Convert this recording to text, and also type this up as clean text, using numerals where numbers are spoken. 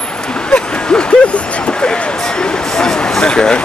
Okay.